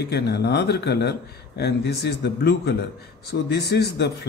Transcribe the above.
Taken another color, and this is the blue color. So this is the